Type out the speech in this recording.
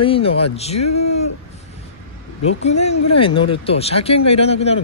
いいのは16年ぐらい乗ると車検がいらなくなる。